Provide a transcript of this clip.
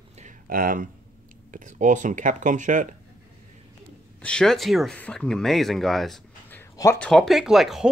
Got this awesome Capcom shirt. The shirts here are fucking amazing, guys. Hot Topic? Like,